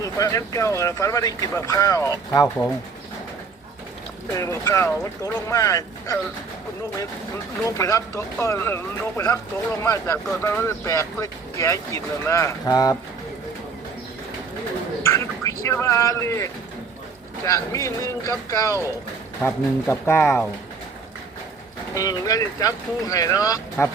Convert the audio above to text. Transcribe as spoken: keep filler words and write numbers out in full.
ฝันเห็นเก้าฝันว่าได้กินมะพร้าว ข้าวผม เออมะพร้าวมันตกลงมาเออนกไปนกไปทับตกเออนกไปทับตกลงมาจากต้นมันมันแตกเลยแกะกินน่ะนะ ครับ คือคิดว่าเลขจะมีหนึ่งกับเก้า ครับหนึ่งกับเก้า อืมแล้วจะจับคู่ให้เนาะ ครับ